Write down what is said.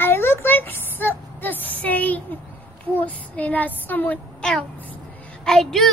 I look like the same person as someone else. I do.